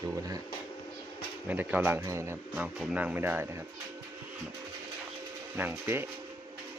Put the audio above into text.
ดูนะฮะ ไม่ได้เกาหลังให้นะครับเอาผมนั่งไม่ได้นะครับ นั่งเป๊ะ